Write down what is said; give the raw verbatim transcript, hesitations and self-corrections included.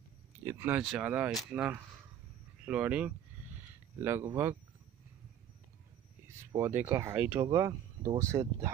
इतना ज़्यादा, इतना फ्लावरिंग, लगभग इस पौधे का हाइट होगा दो से।